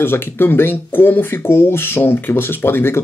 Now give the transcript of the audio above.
Aqui também como ficou o som, porque vocês podem ver que eu